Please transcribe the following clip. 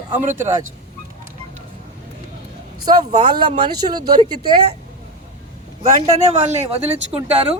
Amrutharaju. So వాళ్ళ మనుషులు దొరికితే వెంటనే వాళ్ళని వదిలించుకుంటారు.